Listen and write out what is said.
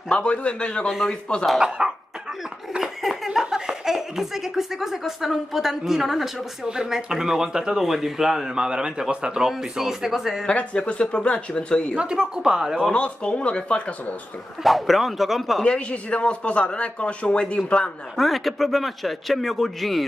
Ma voi due invece quando vi sposate? No, è che sai che queste cose costano un po' tantino, noi non ce lo possiamo permettere. Abbiamo contattato un wedding planner, ma veramente costa troppi soldi. Sì, queste cose. Ragazzi, a questo problema ci penso io. Non ti preoccupare. Conosco uno che fa il caso vostro. Pronto, compà? I miei amici si devono sposare, non è che conosco un wedding planner. Che problema c'è? C'è mio cugino.